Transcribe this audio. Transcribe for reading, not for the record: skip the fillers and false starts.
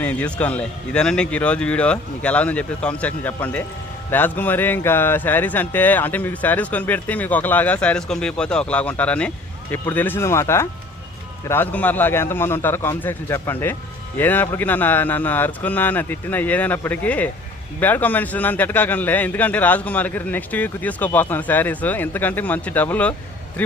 నేను తీసుకోనులే. ఇదేనండి ఇంక ఈరోజు వీడియో. మీకు ఎలా ఉందని చెప్పేసి కామెంట్ సెక్షన్ చెప్పండి. రాజ్కుమారి ఇంకా శారీస్ అంటే మీకు శారీస్ కొని పెడితే మీకు ఒకలాగా, శారీస్ కొనిపోతే ఒకలాగా ఉంటారని ఇప్పుడు తెలిసింది మాట. రాజ్కుమార్ లాగా ఎంతమంది ఉంటారో కామెంట్ సెక్షన్ చెప్పండి. ఏదైనప్పటికీ నన్ను అరుచుకున్నా, నన్ను తిట్టినా, ఏదైనప్పటికీ బ్యాడ్ కామెంట్స్ నన్ను తిట్టకాకంలే. ఎందుకంటే రాజ్కుమార్కి నెక్స్ట్ వీక్ తీసుకోపోతున్నాను శారీస్. ఎందుకంటే మంచి డబుల్.